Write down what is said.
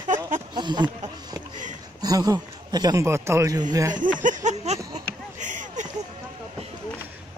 Aku pegang botol juga.